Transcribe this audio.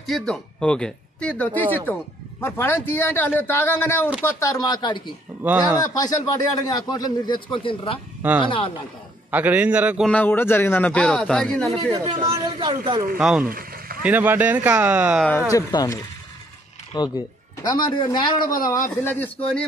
తీద్దాం. ఓకే, తీద్దాం, తీసిస్తాం. మరి పడని తీయంటే వాళ్ళు తాగంగానే ఉరికొస్తారు మా కాడికి. పైసలు పడేయాలని నీ అకౌంట్లో మీరు తెచ్చుకొని తింటారా అని వాళ్ళు అంటారు. అక్కడ ఏం జరగకున్నా కూడా జరిగిందన్న పేరు వస్తుంది. జరిగిందన్న పేరు వస్తుంది. అవును, ఈయన బర్త్డే అని చెప్తాను. ఓకే, మరి నేల పోదామా బిల్ల తీసుకొని.